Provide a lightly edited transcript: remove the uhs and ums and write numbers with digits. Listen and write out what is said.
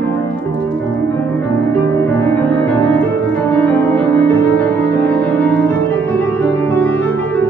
(no speech)